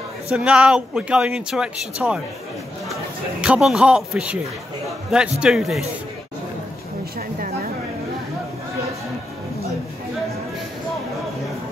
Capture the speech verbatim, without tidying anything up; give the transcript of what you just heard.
So now we're going into extra time. Come on, Hertfordshire. Let's do this. We're shutting down now.